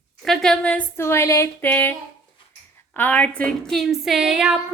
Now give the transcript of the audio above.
Kakamız tuvalette. Artık kimse yapmaz.